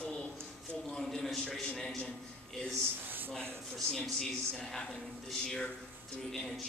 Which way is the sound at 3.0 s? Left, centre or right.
Right.